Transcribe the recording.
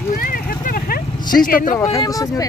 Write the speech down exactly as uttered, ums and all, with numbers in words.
¿Puede dejar trabajar? Sí, está no trabajando, señor.